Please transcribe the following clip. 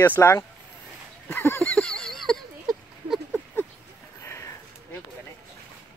Ayos lang.